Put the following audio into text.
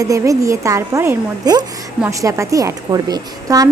দেবে, দিয়ে তারপর এর মধ্যে মশলাপাতি অ্যাড করবে। তো আমি